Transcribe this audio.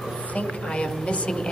Think I am missing.